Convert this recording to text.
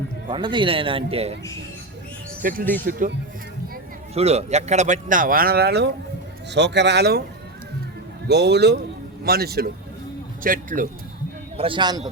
కొండ తీనైనా అంటే చెట్లు తీ చుట్టూ చూడు, ఎక్కడ పట్టినా వానరాలు, సోకరాలు, గోవులు, మనుషులు, చెట్లు, ప్రశాంతత.